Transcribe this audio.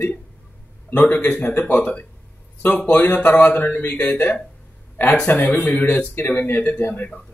Notification అయితే పోతుంది. So పోయిన తర్వాత నుండి మీకైతే యాడ్స్ అనేవి మీ వీడియోస్కి రెవెన్యూ అయితే జనరేట్ అవుతుంది.